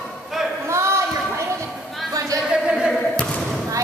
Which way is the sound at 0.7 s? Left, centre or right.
Right.